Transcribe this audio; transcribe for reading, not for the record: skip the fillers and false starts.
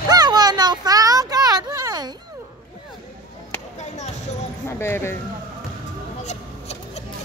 That wasn't no foul. God dang. My bad, baby.